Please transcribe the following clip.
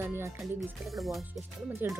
కానీ అట్లాంటివి తీసుకెళ్ళి అక్కడ వాష్ చేస్తారు. మంచిగా.